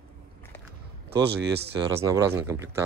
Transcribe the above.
Тоже есть разнообразная комплектация.